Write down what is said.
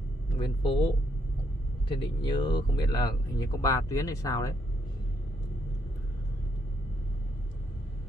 Bên phố Thiên Định nhớ không biết là hình như có 3 tuyến hay sao đấy.